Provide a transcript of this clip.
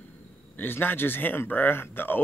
It's not just him, bruh. The